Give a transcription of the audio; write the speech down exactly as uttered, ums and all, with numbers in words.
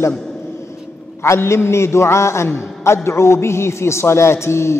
علمني دعاء أدعو به في صلاتي.